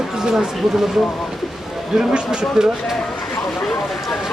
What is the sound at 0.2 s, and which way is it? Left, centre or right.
Speech, right.